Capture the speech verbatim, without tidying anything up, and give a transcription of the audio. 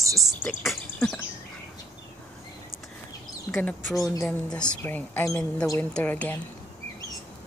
Stick. I'm gonna prune them in the spring. I mean the winter again.